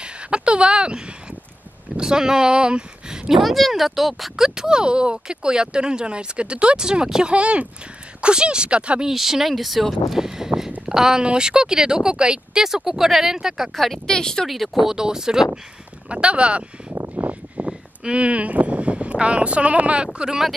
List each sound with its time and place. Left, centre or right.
0.0 s a sound: right
2.0 s speech: centre
3.4 s speech: centre
4.6 s speech: centre
9.0 s speech: centre
10.2 s a sound: centre
10.9 s speech: centre
13.7 s speech: centre
14.0 s speech: centre
14.5 s speech: centre
16.1 s speech: right
17.2 s vehicle: right
17.6 s speech: right